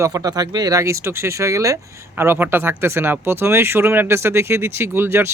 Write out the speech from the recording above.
অফারটা থাকবে। এর আগে স্টক শেষ হয়ে গেলে আর অফারটা থাকতেছে না। প্রথমেই শোরুমের অ্যাড্রেসটা দেখিয়ে দিচ্ছি, গুলজার।